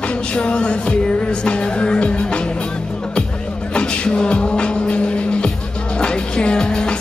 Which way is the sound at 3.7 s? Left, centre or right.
Left.